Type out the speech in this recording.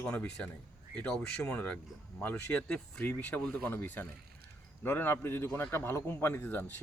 কোনো ভিসা নেই, এটা অবশ্যই মনে রাখবেন। মালয়েশিয়াতে ফ্রি ভিসা বলতে কোনো ভিসা নেই। ধরেন আপনি যদি কোনো একটা ভালো কোম্পানিতে যান,